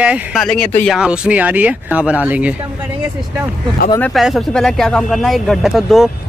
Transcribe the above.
बना लेंगे। तो यहाँ रोशनी आ रही है, यहाँ बना लेंगे, सिस्टम करेंगे सिस्टम। अब हमें पहले सबसे पहले क्या काम करना है, एक गड्ढा तो दो।